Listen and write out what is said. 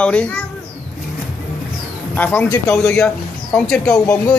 Đi. À Phong chết cầu rồi kìa. Phong chết cầu bóng.